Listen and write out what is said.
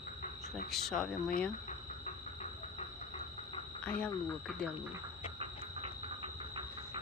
Será que chove amanhã? Ai, a lua, cadê a lua?